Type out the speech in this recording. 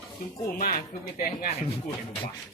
ซุมกูมาคือมีแต่งานให้ซุมกูเห็นบ่วะ